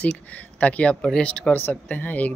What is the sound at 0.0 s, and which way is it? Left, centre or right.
Speech, left.